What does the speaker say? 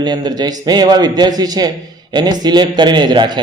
અંદર જઈશ. મેં એવા વિદ્યાર્થી છે એને સિલેક્ટ કરીને જ રાખ્યા.